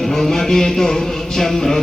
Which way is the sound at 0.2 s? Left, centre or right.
Centre.